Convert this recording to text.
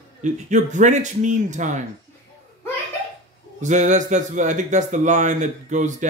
Your Greenwich Mean Time. What? So that's I think that's the line that goes down.